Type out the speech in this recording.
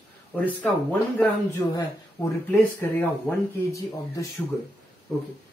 और इसका 1 ग्राम जो है वो रिप्लेस करेगा 1 kg of the sugar. Okay.